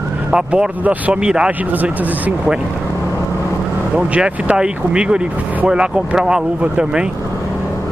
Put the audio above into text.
A bordo da sua Mirage 250. Então o Jeff tá aí comigo, ele foi lá comprar uma luva também.